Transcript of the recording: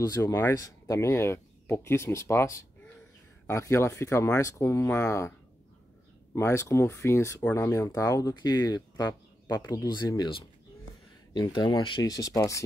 Produziu mais, também é pouquíssimo espaço. Aqui ela fica mais como fins ornamental do que para produzir mesmo. Então achei esse espacinho.